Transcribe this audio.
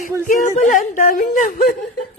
Kaya pala ang daming laman.